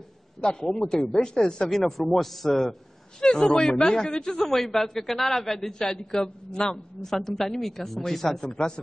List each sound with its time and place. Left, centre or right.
0.4 s a man's voice: left
1.7 s a man's voice: centre
3.2 s a man's voice: centre
7.1 s a man's voice: centre